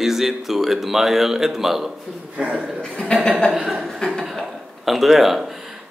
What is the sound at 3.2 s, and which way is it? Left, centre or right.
Speech, centre.